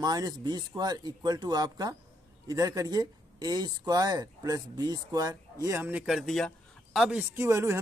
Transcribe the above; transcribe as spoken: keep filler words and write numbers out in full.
Minus b square equal to आपका इधर करिए a square plus b square, ये हमने कर दिया। अब इसकी वैल्यू।